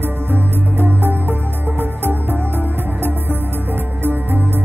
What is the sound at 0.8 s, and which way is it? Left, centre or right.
Music, right.